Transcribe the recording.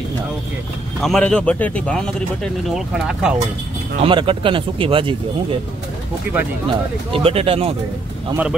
Okay. અમારે જો બટેટી, ભાવનગરી બટેટીની ઓળખાણ આખા હોય. અમારે કટકાને સૂકી ભાજી કે શું કે? સૂકી ભાજી. ના, એ બટેટા ન કહેવાય અમારે.